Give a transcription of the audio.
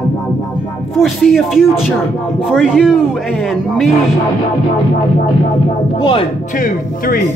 Foresee a future for you and me. 1, 2, 3.